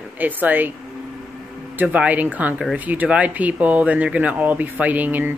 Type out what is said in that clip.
It's like divide and conquer. If you divide people, then they're going to all be fighting and